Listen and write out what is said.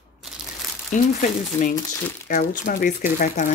Infelizmente, é a última vez que ele vai estar na